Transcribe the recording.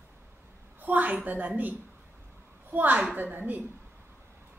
话语的能力，话语的能力。